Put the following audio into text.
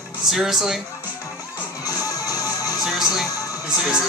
Seriously? Seriously? Seriously?